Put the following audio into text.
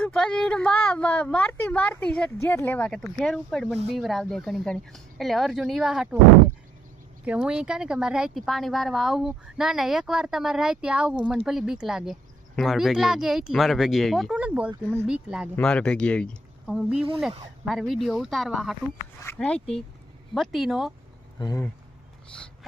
પછી એને મારતી મારતી છે ઘેર લેવા કે તું ઘેર ઉપર મને બીવરાવ દે ઘણી ઘણી. એટલે અર્જુન ઈવા હાટું હોય કે હું એ કહે ને કે મારે રાતી પાણી વારવા આવવું, ના ના, એકવાર તમારે રાતી આવવું, મને ભલી બીક લાગે. બીક લાગે એટલે. મારે ભેગી આવી. ખોટું નથી બોલતી, મને બીક લાગે. મારે ભેગી આવી ગઈ. હું બીવું ને મારે વિડીયો ઉતારવા હાટું રાતી બત્તીનો.